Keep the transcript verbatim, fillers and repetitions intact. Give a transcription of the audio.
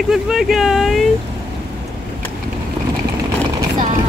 Goodbye, guys. Sa.